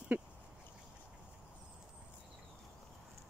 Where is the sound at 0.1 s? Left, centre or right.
Right.